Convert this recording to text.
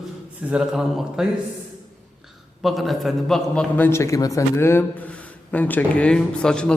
Sizlere kanalmaktayız. Bakın efendim, bakın bakın, ben çekeyim efendim. Ben çekeyim. Saçına.